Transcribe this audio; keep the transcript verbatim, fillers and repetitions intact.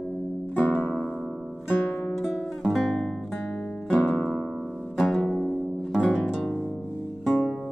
(no speech)